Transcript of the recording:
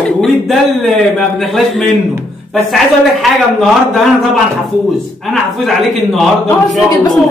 التجويد ده اللي ما بنخلاش منه. بس عايز أقول لك حاجة، النهارده أنا طبعا هفوز، أنا هفوز عليك النهارده ان شاء الله.